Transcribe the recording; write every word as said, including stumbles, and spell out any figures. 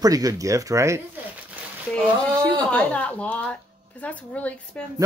Pretty good gift, right? What is it? Babe, did you buy Oh! that lot? Because that's really expensive.